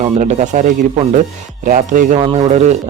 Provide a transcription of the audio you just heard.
ഒന്ന് രണ്ട് കസാരയൊക്കെ ഇരിപ്പുണ്ട്. രാത്രിയൊക്കെ വന്ന് ഇവിടെ ഒരു